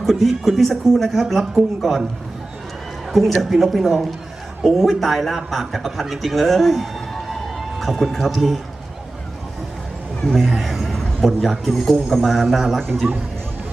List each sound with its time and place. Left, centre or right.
0.0 s speech: centre
3.1 s a man's voice: centre
10.2 s speech: centre
13.0 s speech: right